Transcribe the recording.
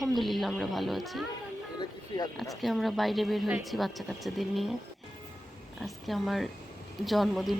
আলহামদুলিল্লাহ আমরা ভালো আছি। আজকে আমরা বাইরে বের হয়েছি বাচ্চা কাচ্চাদের নিয়ে। আজকে আমার জন্মদিন।